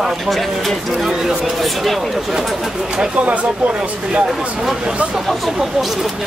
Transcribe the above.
А то на заборі розпилятися.